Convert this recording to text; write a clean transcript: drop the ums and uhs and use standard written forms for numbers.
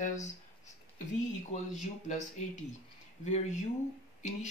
As v equals u plus at, where u initial.